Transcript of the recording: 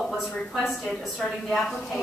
Was requested asserting the application.